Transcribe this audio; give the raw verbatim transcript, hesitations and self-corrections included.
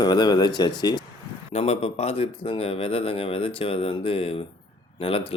விதை விதைச்சாச்சு. நம்ம இப்போ பார்த்துக்கிட்டு தாங்க விதை தாங்க விதைச்ச விதை வந்து நிலத்துல.